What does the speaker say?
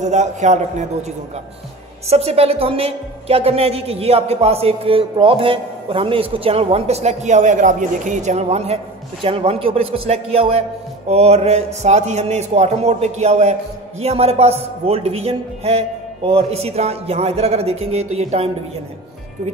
ज़्यादा ख्याल रखना है दो चीज़ों का। सबसे पहले तो हमने क्या करना है जी कि ये आपके पास एक प्रॉब है और हमने इसको चैनल 1 पे सिलेक्ट किया हुआ है। अगर आप ये देखें ये चैनल 1 है तो चैनल 1 के ऊपर इसको सिलेक्ट किया हुआ है और साथ ही हमने इसको ऑटो मोड पे किया हुआ है। ये हमारे पास वोल्ट डिवीजन है और इसी तरह यहाँ इधर अगर देखेंगे तो ये टाइम डिवीजन है, क्योंकि।